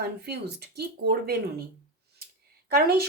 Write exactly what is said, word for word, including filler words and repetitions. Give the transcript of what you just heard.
Confused, কি করবেন উনি, কারণ এই।